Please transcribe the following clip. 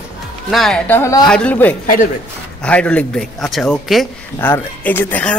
না, এটা হলো hydraulic brake. Hydraulic brake. Hydraulic brake, আচ্ছা ওকে। আর এই যে দেখা।